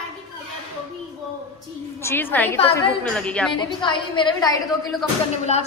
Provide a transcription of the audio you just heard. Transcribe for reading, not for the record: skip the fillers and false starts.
चीज मैगी तो फिर भूख नहीं लगेगी आपको। मैंने भी खाई, मेरा भी डाइट 2 किलो कम करने बोला।